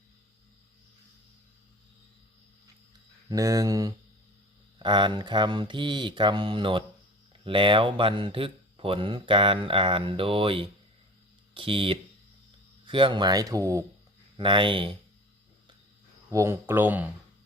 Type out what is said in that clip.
1. อ่านคำที่กำหนดแล้วบันทึกผลการอ่านโดยขีดเครื่องหมายถูกในวงกลม